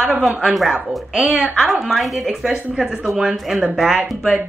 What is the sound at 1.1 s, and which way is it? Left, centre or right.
Speech, right.